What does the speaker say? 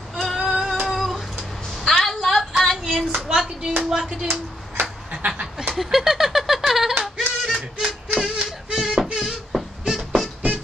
Ooh, I love onions. Wackadoo, wackadoo.